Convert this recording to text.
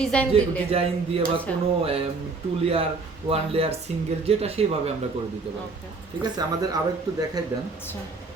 Design যে design দিয়ে বা কোনো 2 layer, 1 layer, single, যেটা সেইভাবে আমরা করে দিতে পারি। ঠিক আছে, আমাদের আরো একটু দেখাই দেন। আচ্ছা।